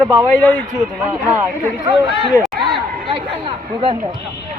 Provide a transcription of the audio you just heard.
বাবাই দা দিচ্ছিল তো, না না, কে দিচ্ছিল? সুরেশ।